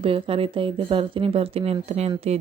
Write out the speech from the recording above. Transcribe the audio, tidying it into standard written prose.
ಬೇಗ ಕರೀತಾ ಇದ್ದೆ, ಬರ್ತೀನಿ ಬರ್ತೀನಿ ಅಂತಲೇ.